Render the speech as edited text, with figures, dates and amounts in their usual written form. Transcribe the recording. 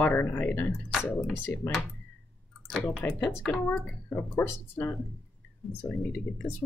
Water and iodine. So let me see if my little pipette's going to work. Of course it's not. So I need to get this one.